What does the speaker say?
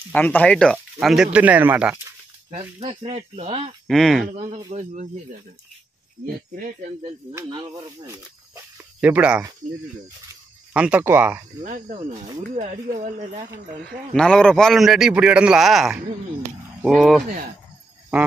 అంత హైట్ అంత ఎత్తున్నాయి అనమాట. పెద్ద క్రేట్లో 400 కోసి పోసేదాడు. ఈ క్రేట్ ఎంత తెలిసిన 40 రూపాయలు. ఎప్పుడా? అంత తక్కువ? లాక్డౌన్ ఉరి అడిగే వాళ్ళు లేకుండా ఉంటే 40 రూపాయలు ఉండేటి ఇప్పుడు 700. ఓ.